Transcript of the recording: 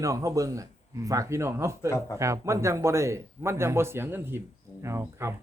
น้องเฮาเบิ่งอ่ะฝากพี่น้องเฮาเบิ่ง ครับ ครับ มันจังบ่ได้มันจังบ่เสียเงินถิ่ม โอเค ครับ